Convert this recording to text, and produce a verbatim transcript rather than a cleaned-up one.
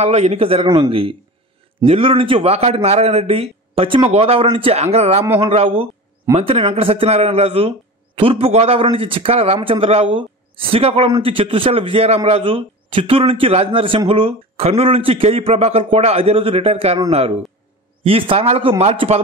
ఎన్నిక జరగనుంది. నెల్లూరు నుంచి వాకాటి నారాయణరెడ్డి, పశ్చిమ గోదావరి నుంచి అంగర రామ్మోహన్ రావు, మంత్రి వెంకట సత్యనారాయణరాజు, తూర్పు గోదావరి నుంచి చిక్కాల రామచంద్రరావు, శ్రీకాకుళం నుంచి శత్రుచర్ల విజయరామరాజు, చిత్తూరు నుంచి రాజనరసింహులు, కర్నూలు నుంచి కేఈ ప్రభాకర్ కూడా అదే రోజు రిటైర్ కానున్నారు. ఈ స్థానాలకు మార్చి.